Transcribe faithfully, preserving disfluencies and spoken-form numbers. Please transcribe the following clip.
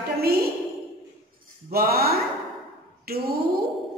After me. One, two.